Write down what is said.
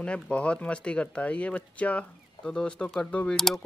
उन्हें बहुत मस्ती करता है ये बच्चा। तो दोस्तों कर दो वीडियो को।